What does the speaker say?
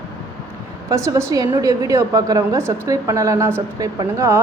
First என்னுடைய video பார்க்குறவங்க subscribe பண்ணலைன்னா சப்ஸ்கிரைப் பண்ணுங்கள்.